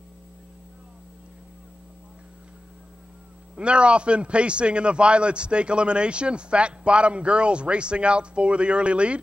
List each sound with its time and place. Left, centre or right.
3.5 s a man's voice: right